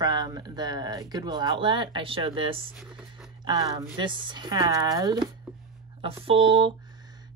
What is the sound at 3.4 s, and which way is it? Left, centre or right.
Speech, centre.